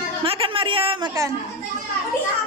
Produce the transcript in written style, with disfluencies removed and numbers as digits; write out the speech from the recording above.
Makan Maria, makan.